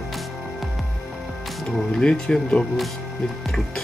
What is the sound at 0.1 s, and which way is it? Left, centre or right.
Music, centre.